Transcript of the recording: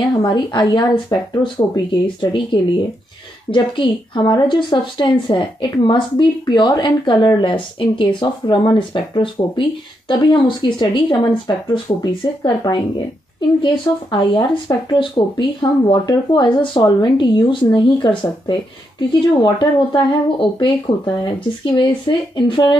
हमारी IR spectroscopy के study के लिए, जबकि हमारा जो सब्सटेंस है it must be pure and colourless in case of Raman spectroscopy, तभी हम उसकी स्टडी रमन स्पेक्ट्रोस्कोपी से कर पाएंगे। In case of IR spectroscopy हम वाटर को as a solvent use नहीं कर सकते, क्योंकि जो वाटर होता है वो ओपेक होता है, जिसकी वजह से इंफ्रारेड।